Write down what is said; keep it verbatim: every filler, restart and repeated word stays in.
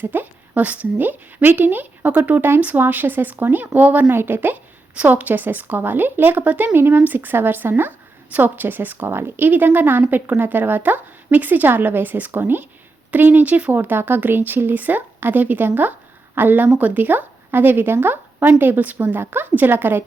అయితే వస్తుంది. వీటిని ఒక two times wash చేసేసుకొని ఓవర్ నైట్ అయితే సోక్ చేసేసుకోవాలి. లేకపోతే minimum six hours అన్న సోక్ చేసేసుకోవాలి. ఈ విధంగా నానబెట్టుకున్న తర్వాత మిక్సీ జార్లో వేసేసుకొని త్రీ నుంచి ఫోర్ దాకా గ్రీన్ చిల్లీస్, అదేవిధంగా అల్లము కొద్దిగా, అదేవిధంగా one table spoon దాకా జీలకర్ర.